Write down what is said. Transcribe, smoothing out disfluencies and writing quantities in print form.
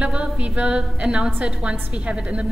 We will announce it once we have it in the